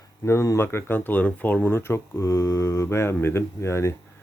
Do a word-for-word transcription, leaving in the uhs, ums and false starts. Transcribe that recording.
İnanın makrakanthaların formunu çok e, beğenmedim. Yani.